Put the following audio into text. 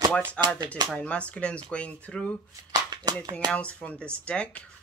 What are the divine masculines going through? Anything else from this deck?